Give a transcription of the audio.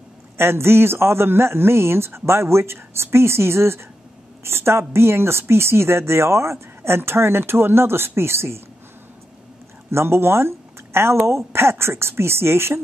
And these are the means by which species stop being the species that they are and turn into another species. Number one, allopatric speciation.